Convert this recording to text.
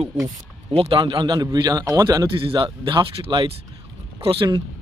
We've walked down the bridge, and one thing I noticed is that they have street lights crossing.